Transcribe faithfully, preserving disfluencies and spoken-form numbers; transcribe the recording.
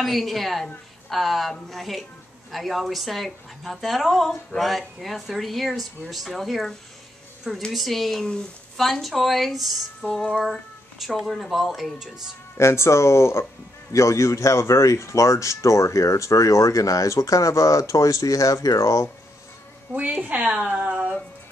Coming in. Um, I hate, I always say, I'm not that old, Right. but yeah, thirty years, we're still here producing fun toys for children of all ages. And so, you know, you have a very large store here. It's very organized. What kind of uh, toys do you have here? All We have